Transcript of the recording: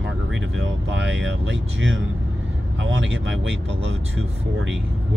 Margaritaville by late June. I want to get my weight below 240.